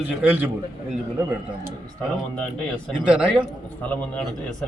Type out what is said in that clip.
Eligible పెడతాము. స్థలం ఉందా అంటే ఎస్ అని. ఇంతేనా ఇక? స్థలం ఉందా అంటే ఎస్.